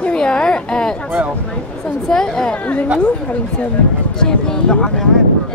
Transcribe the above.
Here we are at sunset at Uluru, having some champagne.